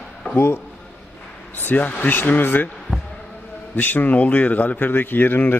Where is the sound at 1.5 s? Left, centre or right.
Left.